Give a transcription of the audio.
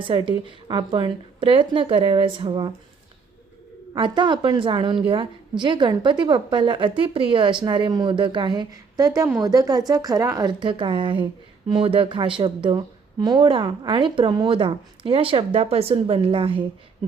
साठी आपण प्रयत्न करावयास हवा. आता आपण जाणून घ्या, जे गणपती बाप्पाला अतिप्रिय असणारे मोदक आहे, तर त्या मोदकाचा खरा अर्थ काय आहे. मोदक हा शब्द मोडा आणि प्रमोदा या शब्दापासून बनला आहे.